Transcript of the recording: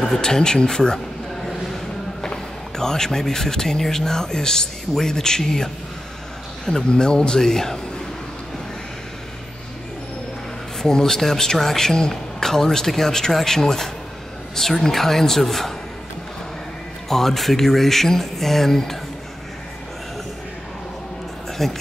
Of attention for, gosh, maybe 15 years now, is the way that she kind of melds a formalist abstraction, coloristic abstraction with certain kinds of odd figuration, and I think